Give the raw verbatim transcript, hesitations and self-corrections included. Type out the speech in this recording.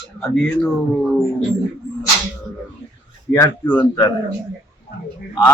ಅದೇನು C R Q ಅಂತಾರೆ.